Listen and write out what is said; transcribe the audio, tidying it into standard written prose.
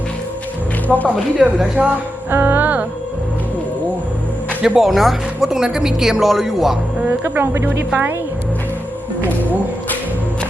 เรากลับมาที่เดิมอีกแล้วใช่ปะ เออ โอ้โหอย่าบอกนะ ว่าตรงนั้นก็มีเกมรอเราอยู่อ่ะ เออ ก็ลองไปดูดิไป โอ้โห